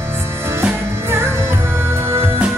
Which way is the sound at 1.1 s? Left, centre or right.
Right.